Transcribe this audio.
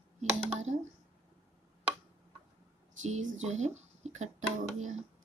ये हमारा चीज़ जो है इकट्ठा हो गया है।